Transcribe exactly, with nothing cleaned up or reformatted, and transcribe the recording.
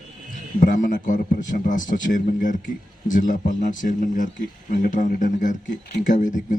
బ్రాహ్మణ కార్పొరేషన్ రాష్ట్ర చైర్మన్ గారికి, జిల్లా పల్నాడు చైర్మన్ గారికి, వెంకటరామరెడ్డి అన్న గారికి, ఇంకా వేదిక మీద.